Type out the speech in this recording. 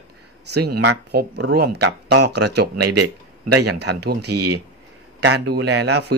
ซึ่งมักพบร่วมกับต้อกระจกในเด็กได้อย่างทันท่วงที การดูแลและฟื้น